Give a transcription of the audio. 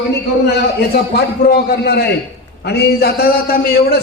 मागणी करून याचा पाठपुरावा करणार आहे. आणि जाता जाता मी एवढं.